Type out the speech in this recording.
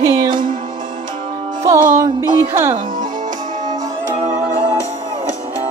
Him far behind.